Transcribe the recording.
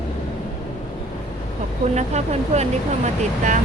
ขอบคุณนะคะเพื่อนๆที่เข้ามาติดตาม